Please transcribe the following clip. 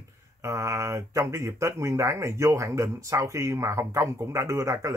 trong cái dịp Tết Nguyên đán này vô hạn định, sau khi mà Hồng Kông cũng đã đưa ra cái lệnh.